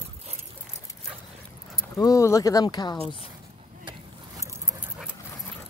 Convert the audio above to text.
Ooh, look at them cows.